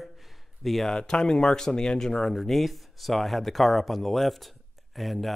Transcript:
The timing marks on the engine are underneath, so I had the car up on the lift and